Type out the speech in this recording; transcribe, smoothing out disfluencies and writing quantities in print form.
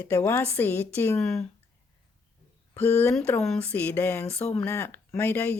แต่ว่าสีจริง พื้นตรงสีแดงส้มน่ะไม่ได้